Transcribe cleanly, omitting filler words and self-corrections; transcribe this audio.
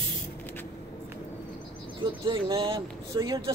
Good thing, man. So you're just